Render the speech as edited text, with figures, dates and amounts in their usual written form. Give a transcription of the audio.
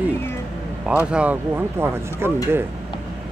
마사하고 황토가 같이 섞였는데.